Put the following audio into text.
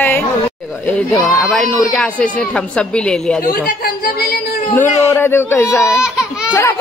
देखो, ये देखो, हमारे नूर के हाथ से इसने थम्स अप भी ले लिया। देखो, नूर रो रहा है, देखो कैसा है। चलो।